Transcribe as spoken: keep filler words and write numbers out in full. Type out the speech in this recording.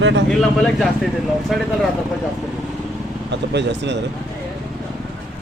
ಇಲ್ಲ, ನಮ್ಮಲ್ಲಿ ಜಾಸ್ತಿ ಇದಿಲ್ಲ. ಒಂದು ಸೈಡ್ ಇತ್ತಲ್ಲ, ಹತ್ತು ರೂಪಾಯಿ ಜಾಸ್ತಿ. ಹತ್ತು ರೂಪಾಯಿ ಜಾಸ್ತಿನೇ ಅದ ರೀ.